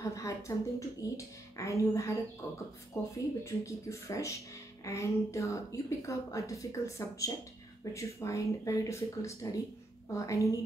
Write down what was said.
Have had something to eat and you've had a cup of coffee which will keep you fresh, and you pick up a difficult subject which you find very difficult to study, and you need.